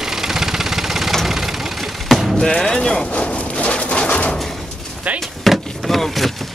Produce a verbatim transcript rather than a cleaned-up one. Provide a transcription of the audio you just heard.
Tenho. Tem? Não,